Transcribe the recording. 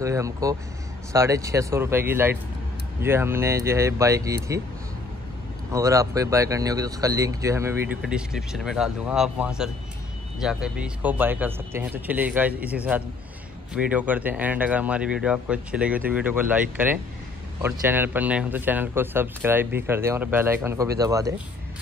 तो हमको 650 रुपये की लाइट जो है हमने जो है बाय की थी। अगर आपको ये बाय करनी होगी तो उसका लिंक जो है मैं वीडियो के डिस्क्रिप्शन में डाल दूँगा, आप वहाँ से जाकर भी इसको बाय कर सकते हैं। तो चलिए गाइस इसी के साथ वीडियो करते हैं एंड। अगर हमारी वीडियो आपको अच्छी लगी हो तो वीडियो को लाइक करें और चैनल पर नए हो तो चैनल को सब्सक्राइब भी कर दें और बेल आइकन को भी दबा दें।